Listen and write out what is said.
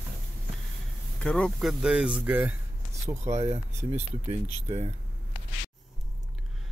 Коробка DSG, сухая, семиступенчатая.